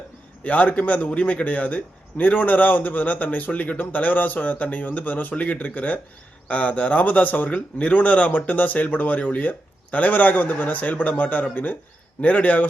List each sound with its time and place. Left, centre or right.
0.4 s a man's voice: left